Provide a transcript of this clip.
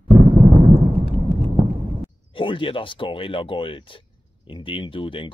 Hol dir das Gorilla Gold, indem du den